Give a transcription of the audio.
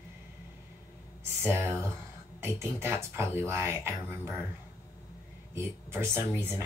So I think that's probably why I remember, for some reason,